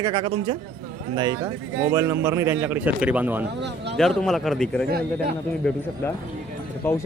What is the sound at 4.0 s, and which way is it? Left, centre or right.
A man's voice, centre.